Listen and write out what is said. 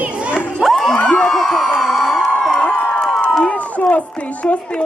Є попадання, так. І шостий. Шостий.